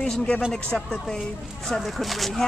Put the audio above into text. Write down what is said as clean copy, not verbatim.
Reason given except that they said they couldn't really handle.